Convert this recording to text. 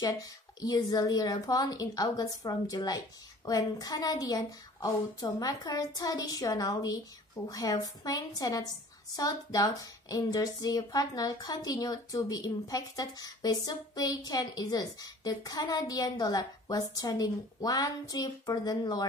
Usually rebound in August from July, when Canadian automakers traditionally who have maintained shutdown industry partners continue to be impacted by supply chain issues. The Canadian dollar was trending 1.3% lower.